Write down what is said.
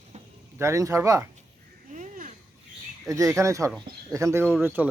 জারিন ছাড়বা? এই যে এখানে ছাড়ো, এখান থেকে উড়ে চলে।